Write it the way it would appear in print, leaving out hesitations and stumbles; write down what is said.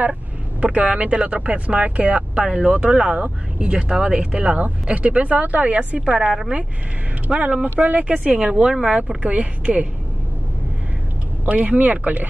Porque obviamente el otro PetSmart queda para el otro lado y yo estaba de este lado. Estoy pensando todavía si pararme. Bueno, lo más probable es que sí en el Walmart, porque hoy es que hoy es miércoles.